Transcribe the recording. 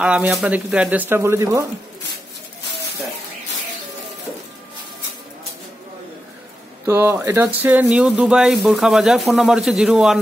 আর আমি আপনাদেরকে একটু অ্যাড্রেসটা বলে দিব। তো এটা হচ্ছে নিউ দুবাই বোরখা বাজার। ফোন নাম্বার হচ্ছে 01।